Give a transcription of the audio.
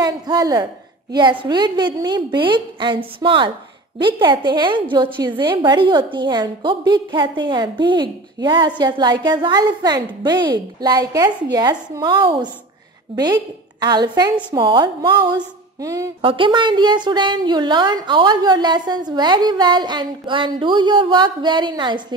And color. Yes, read with me, big and small. Big कहते हैं जो चीजें बड़ी होती हैं उनको big कहते हैं। Big, yes, like as elephant, big, like as, yes, mouse. Big elephant, small mouse. Okay, my dear student, you learn all your lessons very well and do your work very nicely.